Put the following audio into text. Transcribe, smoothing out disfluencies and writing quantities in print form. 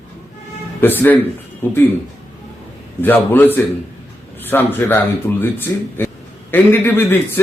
President Putin যা বলেছেন সেটা আমি তুলে দিচ্ছি। এনডিটিভি দিচ্ছে।